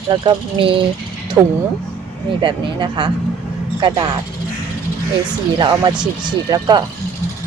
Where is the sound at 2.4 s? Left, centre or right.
Centre.